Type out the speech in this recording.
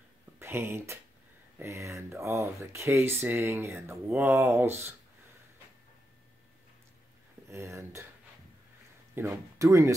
paint and all of the casing and the walls. And, you know, doing this